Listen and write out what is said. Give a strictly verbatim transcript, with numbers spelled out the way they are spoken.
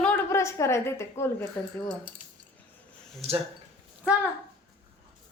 Load brush करायला देते Colgate आणि ते हो. जा. चला.